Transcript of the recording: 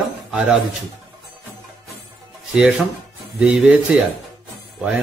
ആരാധിച്ചു. ശേഷം ദൈവേച്ഛയാൽ.